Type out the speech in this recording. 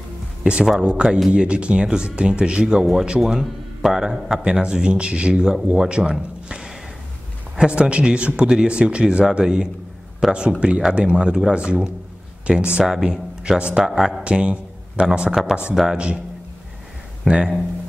Esse valor cairia de 530 gigawatt ano para apenas 20 gigawatt ano. O restante disso poderia ser utilizado aí para suprir a demanda do Brasil, que a gente sabe já está aquém da nossa capacidade, né?